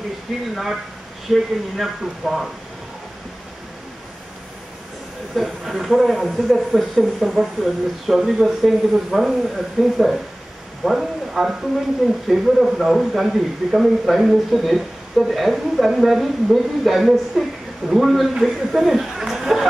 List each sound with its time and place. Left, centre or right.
1.3 s speech: centre
5.3 s speech: centre